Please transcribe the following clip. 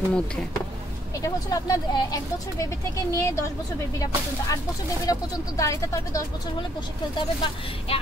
মধ্যে। এটা হচ্ছে আপনার 1 বছর বেবি থেকে নিয়ে 10 বছর বেবিরা পর্যন্ত, 8 বছর বেবিরা পর্যন্ত দাঁড়াতে পারবে, 10 বছর হলে বসে খেলতে হবে বা।